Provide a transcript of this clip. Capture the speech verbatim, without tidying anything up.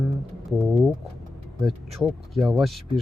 Boğuk ve çok yavaş bir.